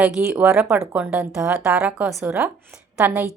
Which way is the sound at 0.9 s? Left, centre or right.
Right.